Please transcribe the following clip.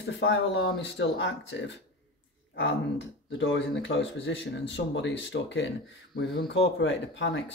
If the fire alarm is still active and the door is in the closed position and somebody is stuck in, we've incorporated a panic